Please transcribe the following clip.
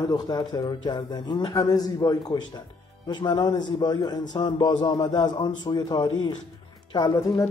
دختر ترور کردن، این همه زیبایی کشتن. دشمنان زیبایی و انسان باز آمده از آن سوی تاریخ، که البته اینا.